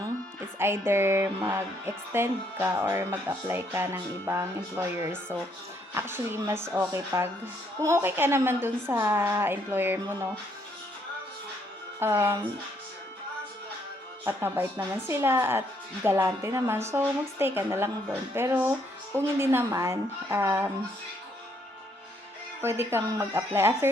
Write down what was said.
It's either mag-extend ka or mag-apply ka ng ibang employer. So, actually, mas okay kung okay ka naman dun sa employer mo, no? At mabait naman sila at galante naman. So, magstay ka na lang doon. Pero, kung hindi naman, pwede kang mag-apply. After